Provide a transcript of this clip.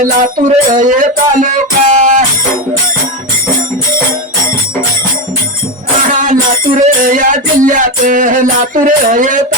लातूर ये तालुका, लातूर या जिल्ह्यात, लातूर ये.